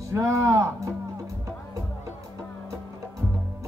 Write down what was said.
Sha.